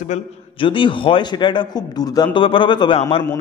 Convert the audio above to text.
যদি হয় সেটা একটা খুব দুর্দান্ত ব্যাপার হবে। তবে আমার মনে